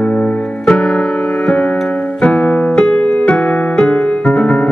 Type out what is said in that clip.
(no speech)